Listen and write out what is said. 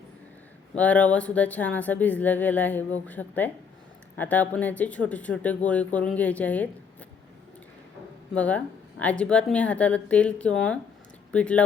रवासुद्धा छान असा भिजला गेला आहे, बघू शकताय. आता आपण याचे छोटे छोटे गोळे करून घ्यायचे आहेत. बघा, अजिबात मी हाताला तेल किंवा पीठ.